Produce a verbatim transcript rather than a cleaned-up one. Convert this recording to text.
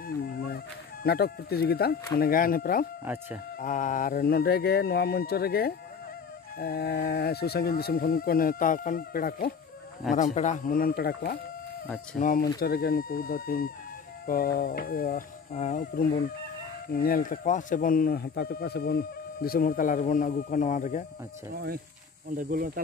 ᱱᱟᱴᱚᱠ ᱯᱨᱚᱛᱤᱡᱳᱜᱤᱛᱟ ᱢᱟᱱᱮ ᱜᱟᱭᱟᱱ ᱦᱮᱯᱨᱟᱣ। ᱟᱪᱪᱷᱟ। ᱟᱨ ᱱᱚᱰᱮ ᱜᱮ ᱱᱚᱣᱟ ᱢᱚᱧᱪᱚ ᱨᱮᱜᱮ ᱥᱩᱨ ᱥᱟᱺᱜᱤᱧ ᱫᱤᱥᱚᱢ ᱠᱷᱚᱱ ᱠᱚ ᱱᱮᱣᱛᱟ ᱟᱠᱟᱱ ᱯᱮᱲᱟ ᱠᱚ, ᱢᱟᱨᱟᱝ ᱯᱮᱲᱟ, ᱢᱟᱹᱱᱟᱱ ᱯᱮᱲᱟ ᱠᱚ। ᱟᱪᱪᱷᱟ। ᱱᱚᱣᱟ ᱢᱚᱧᱪᱚ ᱨᱮᱜᱮ ᱱᱩᱠᱩ ᱫᱚ ᱛᱮᱦᱮᱧ ᱠᱚ ᱩᱯᱨᱩᱢ ᱵᱚᱱ ᱧᱮᱞ ᱛᱟᱠᱚᱣᱟ ᱥᱮᱵᱚᱱ ᱦᱟᱛᱟᱣ ᱛᱟᱠᱚᱣᱟ ᱥᱮᱵᱚᱱ ᱫᱤᱥᱚᱢ ᱦᱚᱲ ᱛᱟᱞᱟ ᱨᱮᱵᱚᱱ ᱟᱹᱜᱩ ᱠᱚᱣᱟ ᱱᱚᱣᱟ ᱨᱮᱜᱮ। ᱟᱪᱪᱷᱟ। ᱱᱚᱜᱼᱚᱭ ᱚᱸᱰᱮ ᱜᱳᱞ।